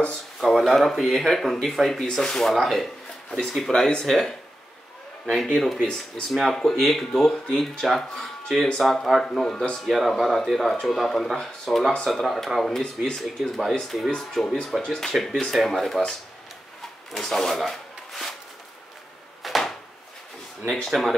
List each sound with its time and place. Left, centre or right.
0.4 s speech: centre
2.0 s speech: centre
17.1 s speech: centre
19.4 s a sound: centre
20.6 s speech: right